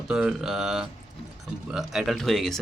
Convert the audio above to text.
Adult হয়ে গেছে।